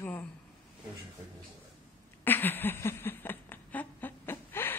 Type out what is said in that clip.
Уже хоть не знаю.